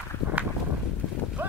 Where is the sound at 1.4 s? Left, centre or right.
Right.